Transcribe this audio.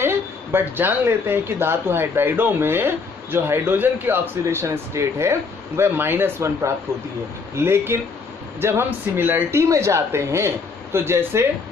हैं, बट जान लेते हैं कि धातु हाइड्राइडों में जो हाइड्रोजन की ऑक्सीडेशन स्टेट है वह -1 प्राप्त होती है। लेकिन जब हम सिमिलरिटी में जाते हैं तो जैसे